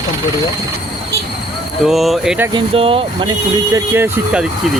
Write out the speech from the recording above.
তো এটা কিন্তু মানে পুলিশদেরকে শিক্ষা দিচ্ছি।